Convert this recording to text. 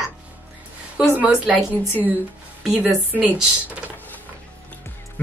Who's most likely to be the snitch?